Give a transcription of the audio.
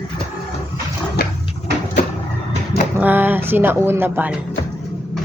Mga sinauna bal.